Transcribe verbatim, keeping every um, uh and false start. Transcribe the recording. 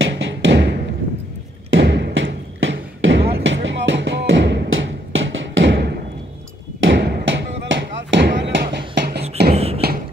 ಕಾಲ್ swim ಆಗ್ಬೇಕು.